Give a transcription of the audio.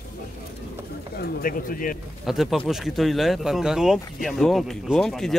Tego co nie. A te papuszki to ile? To są gołąbki diamentowe. Gołąbki.